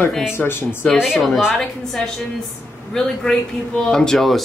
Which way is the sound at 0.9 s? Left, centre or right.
Centre.